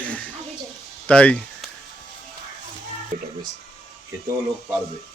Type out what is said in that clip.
তাই এটা বেশ খেতেও লোক পারবে।